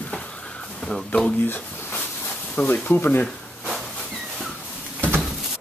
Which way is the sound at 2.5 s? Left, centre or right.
Left.